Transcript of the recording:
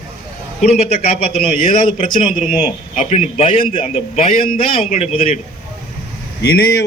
குடும்பத்தை காப்பாற்றணும், ஏதாவது பிரச்சனை வந்துருமோ அப்படின்னு பயந்து, அந்த பயம்தான் அவங்களுடைய முதலீடு. இணைய.